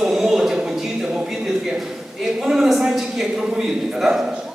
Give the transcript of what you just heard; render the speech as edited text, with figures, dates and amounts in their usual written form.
Молодь або діти, або підлітки. І вони мене знають тільки як проповідника. Да?